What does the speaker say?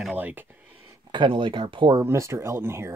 Kind of like our poor Mr. Elton here.